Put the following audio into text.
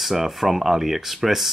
from AliExpress.